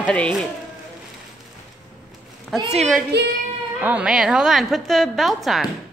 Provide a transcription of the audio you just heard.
Let's see, Ricky. Oh man, hold on. Put the belt on.